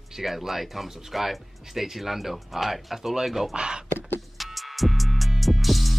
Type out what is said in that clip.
You guys like, comment, subscribe. Stay chilando. All right, hasta luego.